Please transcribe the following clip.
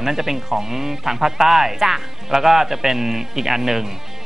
นั่นจะเป็นของทางภาคใต้ จ้ะ แล้วก็จะเป็นอีกอันหนึ่ง